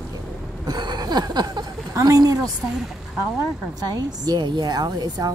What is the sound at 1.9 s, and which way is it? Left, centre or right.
Speech, right.